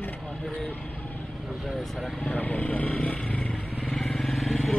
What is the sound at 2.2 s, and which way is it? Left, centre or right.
Speech, left.